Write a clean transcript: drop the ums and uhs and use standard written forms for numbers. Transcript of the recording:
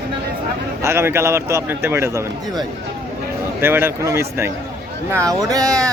আগামীকাল আবার তো আপনি তেবাড়িয়া যাবেন? জি ভাই। তেবাড়িয়ার কোনো মিস নাই? না, ওটা।